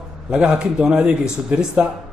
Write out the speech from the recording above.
Laga hakin doono adeega isu dirista.